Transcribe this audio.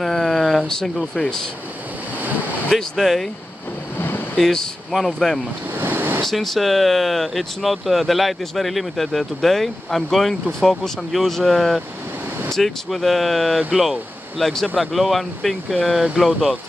Single fish. This day is one of them. Since it's not the light is very limited today, I'm going to focus and use jigs with a glow, like zebra glow and pink glow dot.